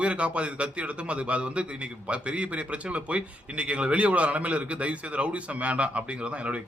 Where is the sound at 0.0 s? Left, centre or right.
Right.